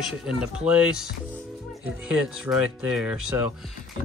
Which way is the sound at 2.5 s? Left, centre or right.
Centre.